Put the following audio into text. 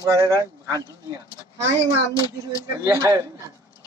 गरेर खान्छु नि। खाएँ।